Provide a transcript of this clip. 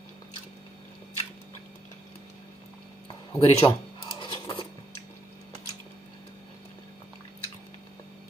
Горячо.